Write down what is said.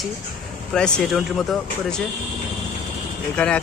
প্রায় C20-র মতো করেছে। এখানে।